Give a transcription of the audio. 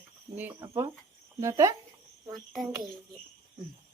ഇനി അപ്പോൾ ഇന്നത്തെ മൊത്തം കഴിഞ്ഞു.